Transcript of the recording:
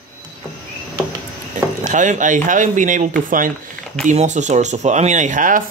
I haven't been able to find the Mosasaurus so far. I mean, I have